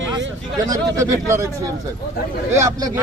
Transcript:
त्यांना तिथं भेटणार आहेत सीएम साहेब. हे आपल्या.